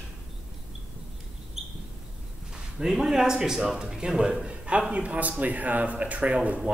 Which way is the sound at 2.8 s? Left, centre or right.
Centre.